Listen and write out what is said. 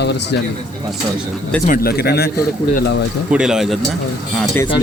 वर्ष झाली. 5-6 वर्ष. तेच म्हटलं की कारण थोडं पुढे लावायचं. पुढे लावायचं ना. हां, तेच.